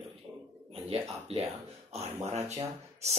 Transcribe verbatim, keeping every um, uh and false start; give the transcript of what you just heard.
म्हणजे आपल्या आरमाराच्या.